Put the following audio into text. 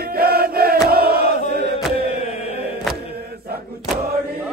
کیندے آسرے تے، ساکوں چھوڑی۔